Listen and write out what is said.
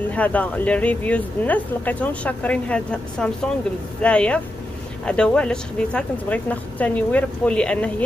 هذا les reviews الناس لقيتهم شاكرين هاد سامسونج بزاف، هذا هو علاش خديتها. كنت بغيت ناخذ ثاني ويربول لأن هي.